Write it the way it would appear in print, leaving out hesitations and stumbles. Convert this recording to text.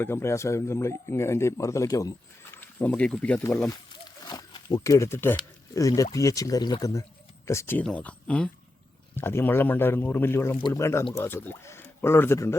എടുക്കാൻ പ്രയാസമായതുകൊണ്ട് നമ്മൾ ഇങ്ങനെ അതിന്റെ മറുതലയ്ക്ക് വന്നു. നമുക്ക് ഈ കുപ്പിക്കകത്ത് വെള്ളം ഒക്കെ എടുത്തിട്ട് ഇതിന്റെ pHും കാര്യങ്ങളൊക്കെ ഒന്ന് ടെസ്റ്റ് ചെയ്ത് നോക്കാം. അധികം വെള്ളം വേണ്ട, ഒരു 100 മില്ലി വെള്ളം പോലും വേണ്ട നമുക്ക് ആവശ്യത്തിൽ. വെള്ളം എടുത്തിട്ടുണ്ട്.